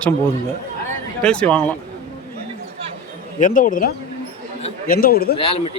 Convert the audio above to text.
லட்சம் போகுதுங்க. பேசி வாங்கலாம். எந்த ஊருதுண்ணா? எந்த ஊருது?